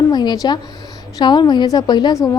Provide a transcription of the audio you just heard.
महिन्याचा पहिला सोमवार.